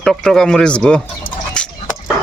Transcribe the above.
টকটকা মরিচ গো।